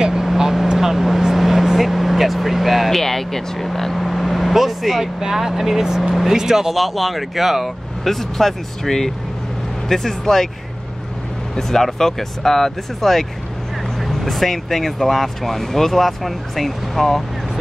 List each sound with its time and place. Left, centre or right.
0.0 s vehicle: centre
2.9 s speech: centre
5.0 s speech: centre
6.7 s speech: centre
8.0 s speech: centre
11.5 s speech: centre